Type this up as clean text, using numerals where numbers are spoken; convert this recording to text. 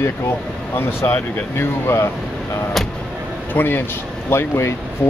Vehicle on the side, we've got new 20-inch lightweight.